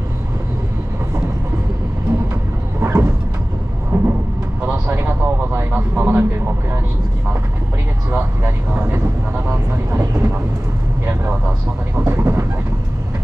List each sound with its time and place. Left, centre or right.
2.8 s vehicle: right
4.6 s vehicle: right
5.5 s speech: right
8.1 s speech: right
12.1 s speech: right